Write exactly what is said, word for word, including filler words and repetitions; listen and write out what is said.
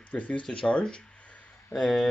refused to charge. And.